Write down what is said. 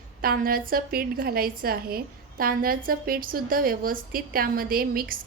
तांदळाचं पीठ घालायचं आहे. तांदळाचं पीठसुद्धा व्यवस्थित त्यामध्ये मिक्स.